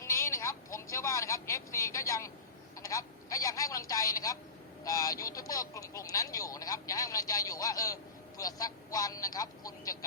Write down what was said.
นี้นะครับ ผมเชื่อว่านะครับ FC ก็ยังนะครับก็ยังให้กำลังใจนะครับ ยูทูบเบอร์กลุ่มนั้นอยู่นะครับยังให้กำลังใจอยู่ว่าเออเผื่อสักวันนะครับ คุณจะ